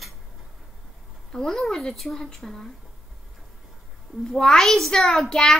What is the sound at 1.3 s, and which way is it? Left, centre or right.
A woman's voice, centre.